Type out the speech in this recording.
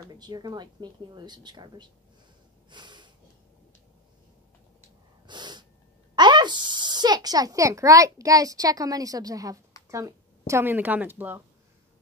You're gonna like make me lose subscribers. I have 6, I think, right? Guys, check how many subs I have. Tell me in the comments below.